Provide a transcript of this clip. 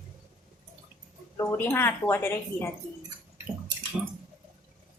ดูที่ห้าตัวจะได้กี่นาที